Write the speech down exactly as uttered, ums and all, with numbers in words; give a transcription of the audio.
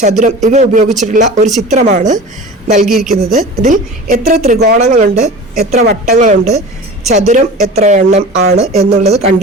ചതുരം ഇവ ഉപയോഗിച്ചിട്ടുള്ള ഒരു ചിത്രമാണ് നൽകിയിരിക്കുന്നത്. ഇതിൽ എത്ര ത്രികോണങ്ങളുണ്ട്, എത്ര വട്ടങ്ങളുണ്ട്, ചതുരം എത്ര എണ്ണം ആണ് എന്നുള്ളത് കണ്ടു.